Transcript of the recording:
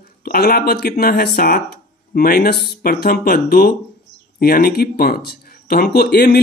तो अगला पद कितना है 7 माइनस प्रथम पद 2 यानी कि 5। तो हमको ए मिल।